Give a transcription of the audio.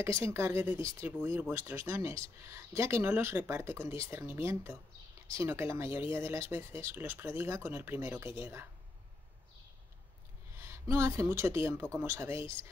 Que se encargue de distribuir vuestros dones, ya que no los reparte con discernimiento, sino que la mayoría de las veces los prodiga con el primero que llega. No hace mucho tiempo, como sabéis,